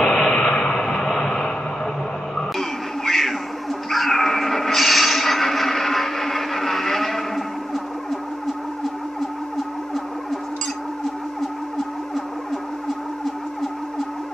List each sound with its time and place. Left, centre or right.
0.0 s a sound: left
3.1 s music: centre
3.9 s dog: centre